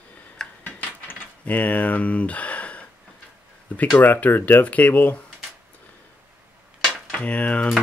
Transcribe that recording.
And the Picoraptor dev cable, and